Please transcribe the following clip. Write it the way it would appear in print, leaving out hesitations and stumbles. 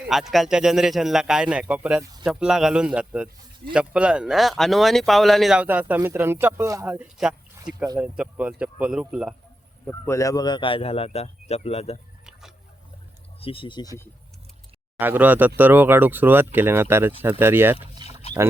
आजकालच्या जनरेशनला काय नाही, कोपऱ्यात चपला घालून जातात. चपला ना अनवाणी पावलाने जायचा असता मित्रांनो. चपला चिखल, चप्पल चप्पल रुपला चप्पल. या बघा काय झाला आता चपलाचा. शी शी शी शी शी. आग्रो आता तरव काढूक सुरुवात केले ना तारियात. आणि.